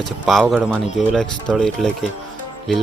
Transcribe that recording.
છે. પાવાગઢમાંની જોવાલાયક સ્થળ એટલે કે લીલા.